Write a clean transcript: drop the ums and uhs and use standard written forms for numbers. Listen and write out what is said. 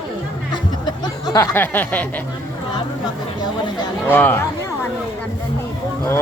ว่า โอ้